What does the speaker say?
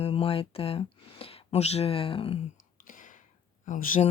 Маєте, може, вже.